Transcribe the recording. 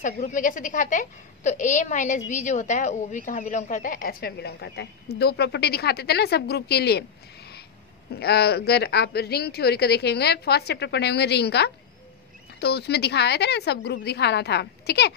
सब ग्रुप में कैसे दिखाते हैं, तो ए माइनस बी जो होता है वो भी कहाँ बिलोंग करता है, एस में बिलोंग करता है। दो प्रॉपर्टी दिखाते थे ना सब ग्रुप के लिए। अगर आप रिंग थ्योरी का देखेंगे, फर्स्ट चैप्टर पढ़े होंगे रिंग का, तो उसमें दिखाया था ना सब ग्रुप दिखाना था, ठीक है।